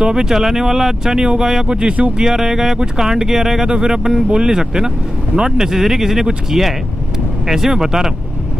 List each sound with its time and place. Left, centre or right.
0.0 s speech: centre
5.7 s speech: centre